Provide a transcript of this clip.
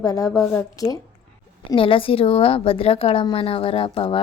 ಬಲಭಾಗಕ್ಕೆ ನೆಲೆಸಿರುವ ಭದ್ರಕಾಳಮ್ಮನವರ ಪವಾಡ.